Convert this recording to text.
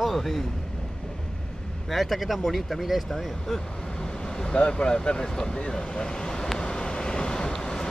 Oh, sí. Mira esta que tan bonita, mira esta, mira. Está por ahí están escondidas, ¿verdad?